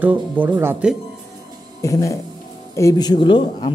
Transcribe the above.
বড় রাতে এখানে এই বিষয়গুলো।